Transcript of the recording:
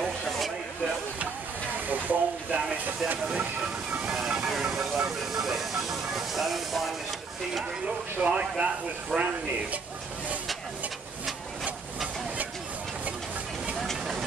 And later for bomb damage demolition during the London Blitz. Owned by Mr. P. It looks like that was brand new.